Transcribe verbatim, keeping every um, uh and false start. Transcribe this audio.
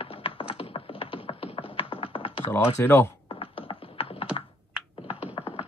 Sau đó chế đồ.